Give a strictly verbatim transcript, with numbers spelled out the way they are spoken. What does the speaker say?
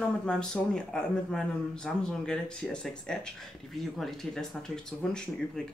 Mit meinem Sony, äh, mit meinem Samsung Galaxy S sechs Edge. Die Videoqualität lässt natürlich zu wünschen übrig.